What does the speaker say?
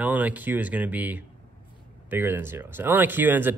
Ln of q is going to be bigger than 0. So ln of q ends up